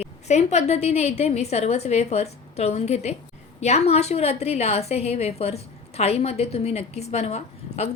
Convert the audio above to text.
Same पद्धतीने इथे मी सर्वच वेफर्स तळून घेते. या महाशिवरात्रीला असे हे वेफर्स थाळीमध्ये तुम्ही नक्कीच बनवा. अगदी.